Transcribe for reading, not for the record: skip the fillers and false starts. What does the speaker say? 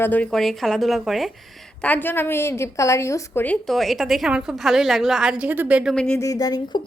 দৌড়াদৌড়ি করে, খেলাধুলা করে, তার জন্য আমি deep colour use করি। তো এটা দেখে আমার খুব ভালোই লাগলো। আর যেহেতু বেডরুমে ইদানিং খুব